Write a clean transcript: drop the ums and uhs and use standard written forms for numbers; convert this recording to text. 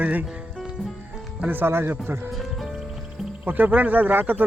అని సలహా చెప్తాడు. ఓకే ఫ్రెండ్స్, అది రాక.